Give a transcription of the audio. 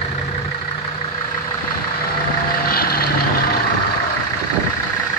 (no speech)